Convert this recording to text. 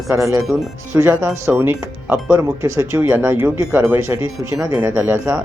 कार्यालयातून सुजाता सौनिक, अप्पर मुख्य सचिव यांना योग्य कारवाईसाठी सूचना देण्यात आल्याचा.